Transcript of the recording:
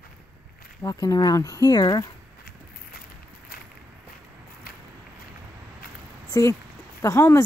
Walking around here. See, the home is